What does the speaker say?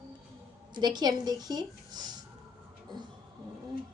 দেখি, আমি দেখি।